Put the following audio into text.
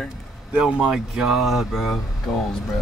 Oh my god, bro. Goals, bro.